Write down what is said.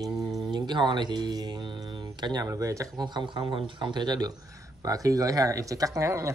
Những cái hoa này thì cả nhà mình về chắc không thể cho được. Và khi gửi hàng em sẽ cắt ngắn nha.